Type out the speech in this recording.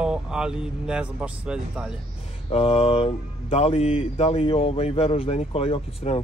Ali ne znam baš sve detalje. Da li veruješ da je Nikola Jokić trenutno